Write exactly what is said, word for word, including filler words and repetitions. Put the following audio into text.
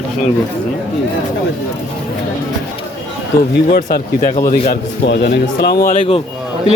সময় বসতেছে না? তো ভিউয়ার্স, আর কি দেখাবো দেখি, আর কিছু পাওয়া যায় নাকি। আসসালামু আলাইকুম।